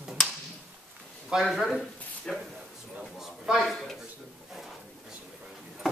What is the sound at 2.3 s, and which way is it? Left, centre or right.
Speech, centre.